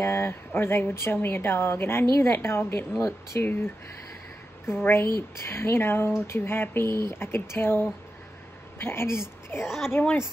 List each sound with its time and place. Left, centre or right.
0.0 s a woman's voice: left
10.0 s a woman's voice: left